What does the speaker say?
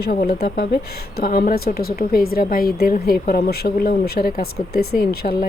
সফলতা পাবে। তো আমরা ছোট ছোট পেজরা ভাইদের এই পরামর্শগুলো অনুসারে কাজ করতেছি, ইনশাল্লাহ।